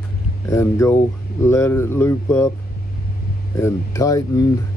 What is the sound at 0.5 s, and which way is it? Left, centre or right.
Speech, centre.